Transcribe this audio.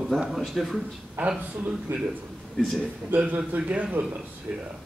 That much different? Absolutely different. Is it? There's a togetherness here.